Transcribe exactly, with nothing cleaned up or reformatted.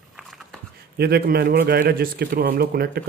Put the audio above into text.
ये तो एक मैनुअल गाइड है जिसके थ्रू हम लोग कनेक्ट।